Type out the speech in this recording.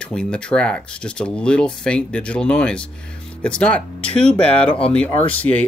Between the tracks, just a little faint digital noise. It's not too bad on the RCA.